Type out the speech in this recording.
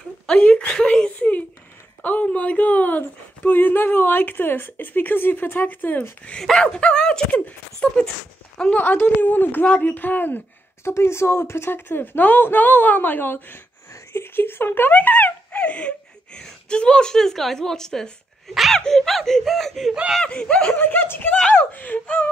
Are you crazy? Oh my god. Bro, you never like this. It's because you're protective. Ow, ow, ow, chicken! Stop it. I don't even want to grab your pen. Stop being so overprotective. No, no, oh my god. It keeps on coming out. Just watch this, guys. Watch this. Ah, ah, ah, ah, oh my god, chicken, ow! Oh.